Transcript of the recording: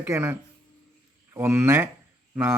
ഒക്കെയാണ്? 1, 4.